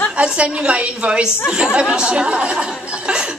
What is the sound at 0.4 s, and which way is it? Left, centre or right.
Speech, centre.